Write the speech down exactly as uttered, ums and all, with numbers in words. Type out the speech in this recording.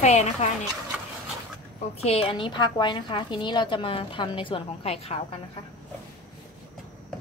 ฟนะคะอันนี้ โอเค อันนี้พักไว้นะคะ ทีนี้เราจะมาทำในส่วนของไข่ขาวกันนะคะ